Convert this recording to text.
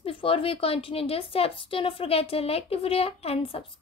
Before we continue the steps, do not forget to like the video and subscribe.